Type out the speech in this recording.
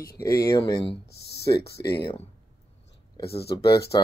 a.m. and 6 a.m. This is the best time.